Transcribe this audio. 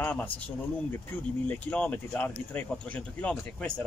Hamas sono lunghe più di 1000 km, larghi 300-400 km, e questa era